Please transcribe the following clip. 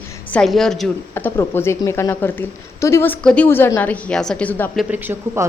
सायली अर्जुन आता प्रपोज एकमेकांना करतील. तो दिवस कधी उजाडणार यासाठी सुद्धा आपले प्रेक्षक खूप.